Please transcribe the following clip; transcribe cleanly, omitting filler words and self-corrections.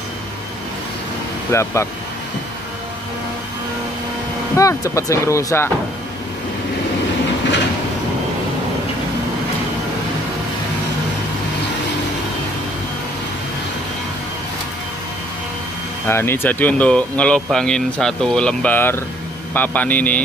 Blabak. Ah, cepet sing rusak. Nah, ini jadi untuk ngelobangin satu lembar papan ini.